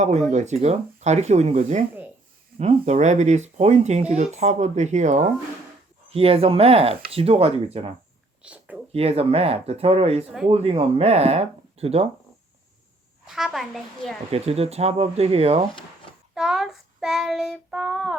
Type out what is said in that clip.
하고 있는 거야, 지금? 가리키고 있는 거지? 네. 응? The rabbit is pointing to the top of the hill. He has a map. 지도 가지고 있잖아. 지도. He has a map. The turtle is holding a map to the Top and the hill. Okay, to the top of the hill. That's very far.